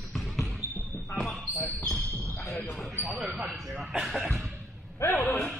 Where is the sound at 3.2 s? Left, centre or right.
Right.